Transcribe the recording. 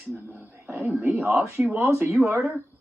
In the movie. Hey, me off. She wants it. You heard her.